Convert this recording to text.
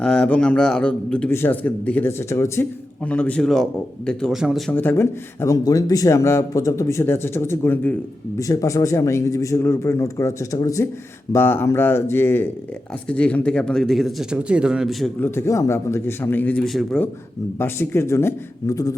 এবং আমরা আরও দুটি বিষয় আজকে দেখে দেওয়ার চেষ্টা করেছি। অন্যান্য বিষয়গুলো দেখতে অবশ্যই আমাদের সঙ্গে থাকবেন। এবং গণিত বিষয়ে আমরা পর্যাপ্ত বিষয় দেওয়ার চেষ্টা করছি। গণিত বিষয়ের পাশাপাশি আমরা ইংরেজি বিষয়গুলোর উপরে নোট করার চেষ্টা করেছি, বা আমরা যে আজকে যে এখান থেকে আপনাদেরকে দেখে দেওয়ার চেষ্টা করছি, এই ধরনের বিষয়গুলো থেকেও আমরা আপনাদেরকে সামনে ইংরেজি বিষয়ের উপরেও বার্ষিকের জন্য নতুন নতুন।